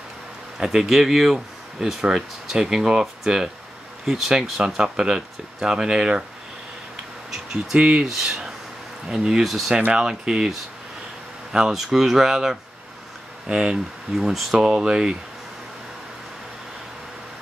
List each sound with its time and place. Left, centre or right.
0.6 s speech: centre
7.7 s speech: right
8.1 s speech: centre
9.4 s speech: centre
9.9 s speech: centre
11.5 s speech: centre
13.5 s speech: centre
14.1 s speech: centre